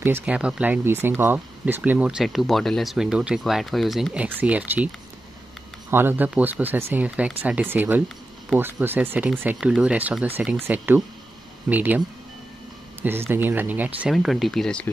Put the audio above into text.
FPS cap applied, VSync off, display mode set to borderless window required for using XEFG. All of the post-processing effects are disabled. Post-process settings set to low, rest of the settings set to medium. This is the game running at 720p resolution.